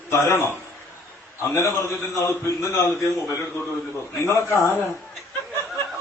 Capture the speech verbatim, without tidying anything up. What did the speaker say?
തരണം. അങ്ങനെ പറഞ്ഞിട്ട് ആള് ഇന്ന് കാലത്ത് ഞാൻ മൊബൈൽ എടുത്തോട്ട് ചോദിച്ചപ്പോ നിങ്ങളൊക്കെ ആരാ?